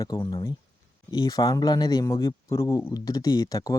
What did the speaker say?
ఉన్నవి. ఈ ఫార్ములా అనేది మొగి పురుగు ఉధృతి తక్కువ.